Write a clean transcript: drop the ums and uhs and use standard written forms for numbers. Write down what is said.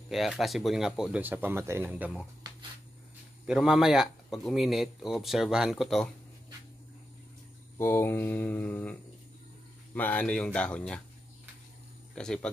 Kaya possible nga po doon sa pamatay ng damo. Pero mamaya, pag uminit, oobserbahan ko to kung maano yung dahon niya. Kasi pag